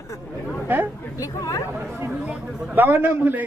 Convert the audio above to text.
হ্যাঁ, বাবার নাম ভুলে।